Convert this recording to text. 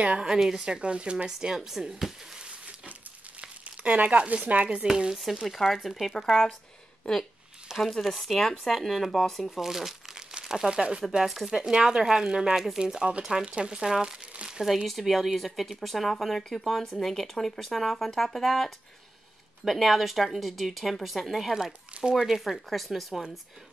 Yeah, I need to start going through my stamps. And I got this magazine, Simply Cards and Papercrafts, and it comes with a stamp set and an embossing folder. I thought that was the best because now they're having their magazines all the time 10% off, because I used to be able to use a 50% off on their coupons and then get 20% off on top of that. But now they're starting to do 10%, and they had like 4 different Christmas ones.